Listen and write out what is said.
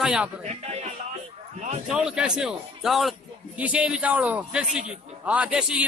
यहाँ पर। लाल चावल कैसे हो? चावल किसे भी चावल हो, देसी घी। हाँ, देसी घी।